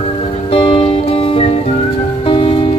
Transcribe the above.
(no speech)